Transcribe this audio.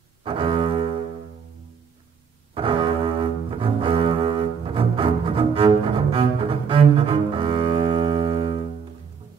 (no speech)